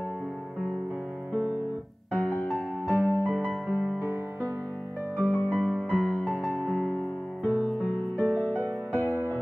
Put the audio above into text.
(no speech)